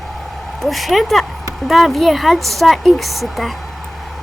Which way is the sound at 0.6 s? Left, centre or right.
Centre.